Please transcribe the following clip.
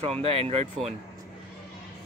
From the Android phone.